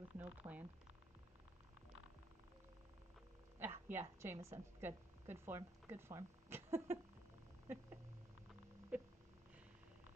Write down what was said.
With no plan. Ah, yeah, Jameson. Good. Good form. Good form.